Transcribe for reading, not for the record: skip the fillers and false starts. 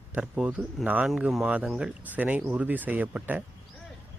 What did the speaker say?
தற்போது 4 மாதங்கள் சினை உறுதி செய்யப்பட்ட.